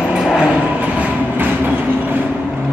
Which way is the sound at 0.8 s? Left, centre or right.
Right.